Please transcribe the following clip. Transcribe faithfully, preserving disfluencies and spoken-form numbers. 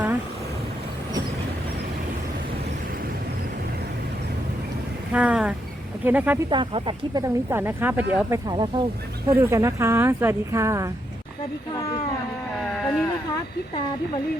ค่ะ โอเคนะคะพี่ตาขอตัดคลิปไปตรงนี้ก่อนนะคะไปเดี๋ยวไปถ่ายแล้วเข้าเข้าดูกันนะคะ สวัสดีค่ะ สวัสดีค่ะ วันนี้นะคะพี่ตาพี่มอลลี่